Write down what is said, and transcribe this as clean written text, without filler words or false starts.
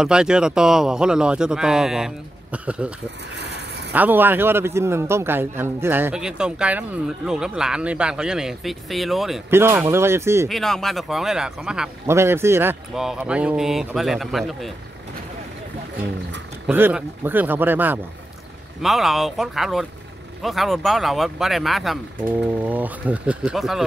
ไปเจอต่อต่อบ่ คนหล่อๆ เจอต่อต่อบ่ แม่น เอา เมื่อวานคือว่าได้ไปกินต้มไก่อันที่ไหน ไปกินต้มไก่นำลูกนำหลานในบ้านเขาอยู่นี่ 4 โลนี่ พี่น้องหมดเลยว่าเอฟซี พี่น้องบ้านเจ้าของเลยล่ะ เขามาหับ บ่แม่นเอฟซีนะ บ่ เขามาอยู่พี่ โอ้ เขามาเล่นน้ำมันอยู่พี่ เมื่อคืนเขาบ่ได้มาบ่ เมาเหล้า คนขับรถ คนขับรถเมาเหล้า บ่ได้มาซ้ำ โอ้ คนขับร